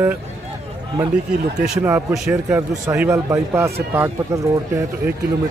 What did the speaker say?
मंडी की लोकेशन आपको शेयर कर दूँ, साहिवाल बाईपास से पाकपतन रोड पे है तो 1 किलोमीटर।